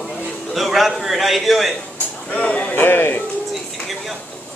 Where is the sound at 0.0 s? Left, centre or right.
Centre.